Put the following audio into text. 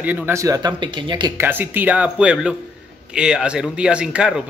En una ciudad tan pequeña que casi tira a pueblo, hacer un día sin carro.